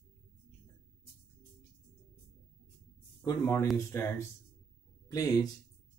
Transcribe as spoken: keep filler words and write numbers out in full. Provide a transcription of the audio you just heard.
Good morning students. Please.